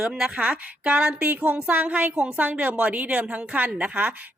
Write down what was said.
มนะคะ การันตีโครงสร้างให้โครงสร้างเดิมบอดี้เดิมทั้งคันนะคะ